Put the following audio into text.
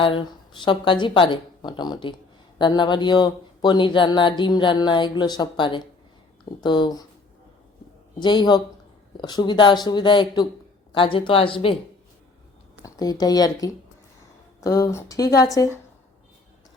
আর সব কাজই পারে মোটামুটি। রান্নাবাড়িও, পনির রান্না, ডিম রান্না, এগুলো সব পারে। তো যেই হোক, সুবিধা অসুবিধা একটু কাজে তো আসবে, তো এটাই আর কি। তো ঠিক আছে।